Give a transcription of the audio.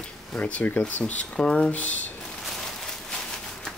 Alright, so we got some scarves.